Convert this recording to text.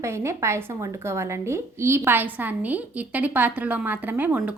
పైనే పాయసం వండుకోవాలండి. ఈ పాయసాన్ని ఇత్తడి పాత్రలో మాత్రమే.